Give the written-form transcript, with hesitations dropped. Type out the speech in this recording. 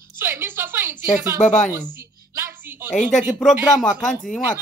So èmi sọ fún ẹ̀yin tí ẹ bá ń Ṣé ti gbọ́ báyẹn? fowó sí láti ọ̀dọ̀ Ẹ̀yin tẹ́ ti mi, ẹ jọ̀ọ́, program account yín wà. ẹ má.